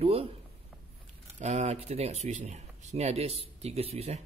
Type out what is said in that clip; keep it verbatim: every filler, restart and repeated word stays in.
Dua, uh, kita tengok switch ni. Sini ada tiga switch eh.